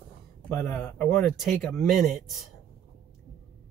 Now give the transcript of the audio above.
But I want to take a minute.